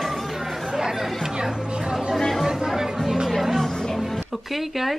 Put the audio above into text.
Oké guys.